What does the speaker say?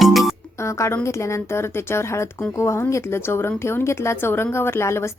काढून घेतल्यानंतर त्याच्यावर हळद कुंकू वाहून घेतलं, चौरंग ठेवून घेतला, चौरंगावर लाल वस्त्र.